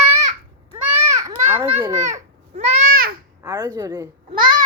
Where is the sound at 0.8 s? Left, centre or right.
Centre.